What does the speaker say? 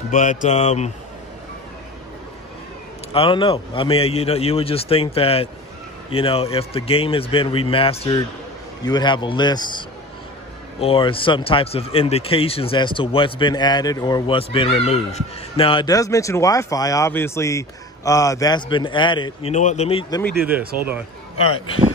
But I don't know. I mean, you know, you would just think that, you know, if the game has been remastered, you would have a list or some types of indications as to what's been added or what's been removed. Now, it does mention Wi-Fi. Obviously, that's been added. You know what? Let me do this. Hold on. All right.